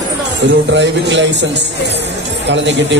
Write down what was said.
ഒരു driving licence കളഞ്ഞു കിട്ടി.